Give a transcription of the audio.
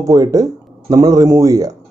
പോയിട്ട് നമ്മൾ റിമൂവ് ചെയ്യുക.